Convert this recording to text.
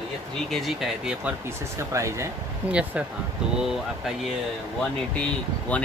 ये 3 kg का है, तो ये पर पीसेस का प्राइस है। Yes sir. हाँ, तो वो आपका ये 180।